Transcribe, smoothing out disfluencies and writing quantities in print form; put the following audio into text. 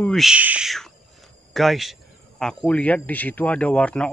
Wish. Guys, aku lihat di situ ada warna